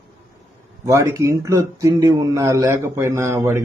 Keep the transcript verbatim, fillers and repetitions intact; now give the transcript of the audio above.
వాడికి ఇంట్లో తిండి ఉన్నా లేకపోయినా వాడికి.